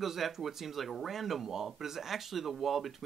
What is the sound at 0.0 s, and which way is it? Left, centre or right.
Speech, centre.